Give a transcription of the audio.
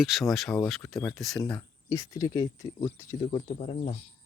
ঠিক সময় সহবাস করতে পারতেছেন না, স্ত্রীকে উত্তেজিত করতে পারেন না।